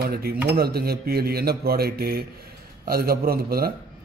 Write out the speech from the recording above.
Quantity, மூணு எழுத்துங்க BLE என்ன product. அதுக்கப்புறம் வந்து பார்த்தீங்கன்னா.